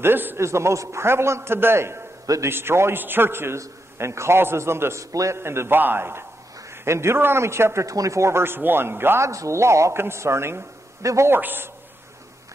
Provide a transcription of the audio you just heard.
This is the most prevalent today that destroys churches and causes them to split and divide. In Deuteronomy chapter 24, verse 1, God's law concerning divorce.